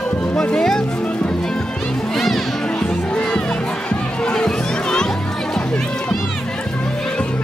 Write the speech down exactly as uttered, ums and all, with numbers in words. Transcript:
You want to dance?